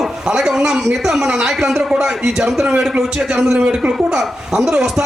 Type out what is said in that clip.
అలాగే ఉన్న మిగతా మన నాయకులందరూ కూడా ఈ జన్మదిన వేడుకలు, వచ్చే జన్మదిన వేడుకలు కూడా అందరూ వస్తారు.